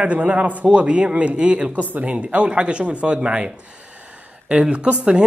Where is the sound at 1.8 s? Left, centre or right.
Right.